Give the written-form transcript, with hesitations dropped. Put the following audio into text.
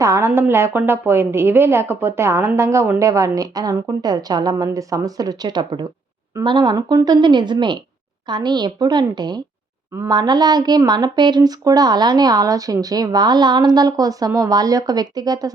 ఆనందం లేకుండా పోయింది, ఇవే లేకపోతే ఆనందంగా ఉండేవాడిని అని అనుకుంటారు చాలామంది సమస్యలు వచ్చేటప్పుడు. మనం అనుకుంటుంది నిజమే, కానీ ఎప్పుడంటే మనలాగే మన పేరెంట్స్ కూడా అలానే ఆలోచించి వాళ్ళ ఆనందాల కోసము వాళ్ళ యొక్క వ్యక్తిగత.